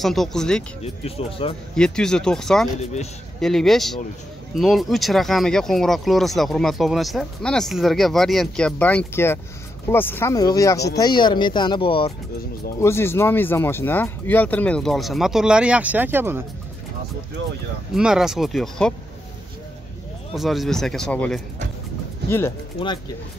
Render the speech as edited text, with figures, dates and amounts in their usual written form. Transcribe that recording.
99lik 790 790 55 55 03. 03 raqamiga qo'ng'iroq qilaverasizlar, hurmatli obunachilar. Mana sizlarga variantga, bankka, xullas hamma yo'g'i yaxshi, tayyor metani bor. O'zimiz. O'zingiz nomingizda mashina, uyaltirmaydi xudo xohlasa. Motorlari yaxshi aka buni. Расход yo'q. Umuman расход yo'q. Xo'p. Bozoringiz bersa aka, sog' bo'ling. Yili 12.